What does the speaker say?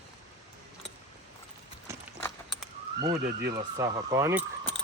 Буде діло з цього коник.